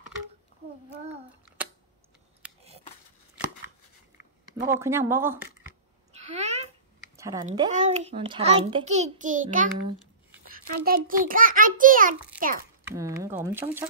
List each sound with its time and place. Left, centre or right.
4.6 s speech: centre
6.1 s a sound: centre
7.2 s a child's voice: centre
12.9 s speech: centre